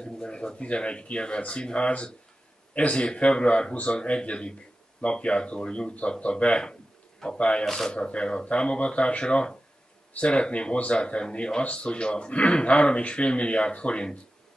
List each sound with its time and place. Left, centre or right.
0.0 s a man's voice: left
3.0 s speech: left
7.6 s speech: centre
7.9 s speech: left